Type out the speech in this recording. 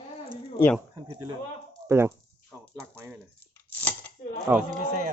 เอียง ท่านเพชรเจริญ เป็นหยัง เอาลักไม้ไปเลย เอา สิไปใส่